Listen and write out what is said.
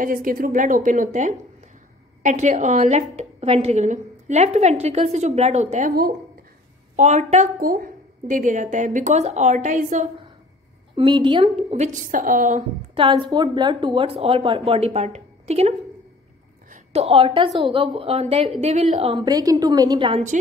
है जिसके through blood open होता है लेफ्ट वेंट्रिकल में। लेफ्ट वेंट्रिकल से जो ब्लड होता है वो ऑर्टा को दे दिया जाता है, because aorta is a medium which transport blood towards all body part, ठीक है ना। तो ऑर्टा जो होगा they will break into many branches.